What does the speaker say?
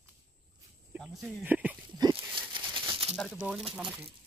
Kamu sih. Bentar, itu bawahnya masih lama sih.